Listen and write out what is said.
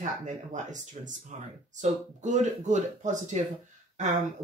Happening and what is transpiring. So good, good, positive.